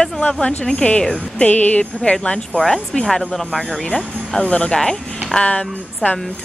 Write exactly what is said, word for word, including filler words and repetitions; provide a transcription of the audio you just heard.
Doesn't love lunch in a cave? They prepared lunch for us. We had a little margarita, a little guy, um, some